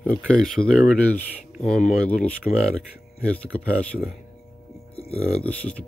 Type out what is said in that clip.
Okay, so there it is on my little schematic. Here's the capacitor. This is the